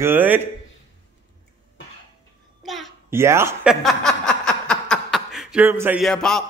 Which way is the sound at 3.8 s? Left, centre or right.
Centre.